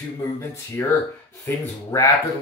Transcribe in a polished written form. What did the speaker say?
Two movements here. Things rapidly.